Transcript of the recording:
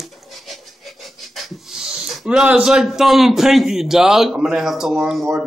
No, it's like thumb and pinky, dog. I'm gonna have to longboard.